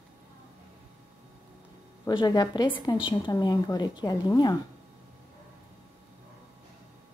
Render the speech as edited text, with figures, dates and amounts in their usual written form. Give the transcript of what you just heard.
Vou jogar pra esse cantinho também agora aqui a linha, ó.